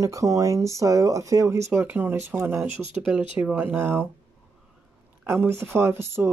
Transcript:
Of Coins, so I feel he's working on his financial stability right now. And with the Five of Swords,